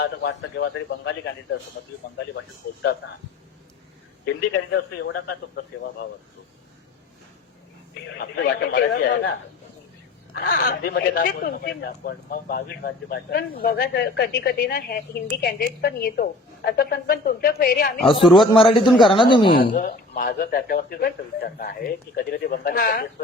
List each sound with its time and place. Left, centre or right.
0.0 s speech: left
4.7 s speech: left
8.2 s speech: left
10.3 s speech: left
18.2 s a man's voice: centre
18.5 s a man's voice: centre
19.6 s speech: left